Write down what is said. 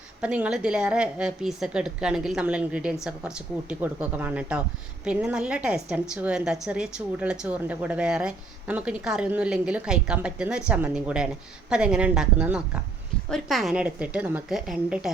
അപ്പം നിങ്ങൾ ഇതിലേറെ പീസൊക്കെ എടുക്കുകയാണെങ്കിൽ നമ്മൾ ഇൻഗ്രീഡിയൻസൊക്കെ കുറച്ച് കൂട്ടി കൊടുക്കുകയൊക്കെ വേണം കേട്ടോ. പിന്നെ നല്ല ടേസ്റ്റാണ്. എന്താ ചെറിയ ചൂടുള്ള ചോറിന്റെ കൂടെ വേറെ നമുക്കിനി കറിയൊന്നും ഇല്ലെങ്കിലും കഴിക്കാൻ പറ്റുന്ന ഒരു ചമ്മന്തിയും കൂടെയാണ്. അപ്പോൾ അതെങ്ങനെ ഉണ്ടാക്കുന്നത് നോക്കാം. ഒരു പാൻ എടുത്തിട്ട് നമുക്ക് 2